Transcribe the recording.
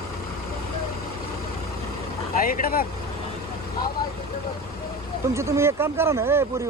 हा, इकडे बघ. तुमची तुम्ही एक काम करा ना, ए पुरी.